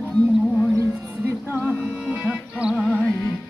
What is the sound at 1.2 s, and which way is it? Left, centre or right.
Music, right.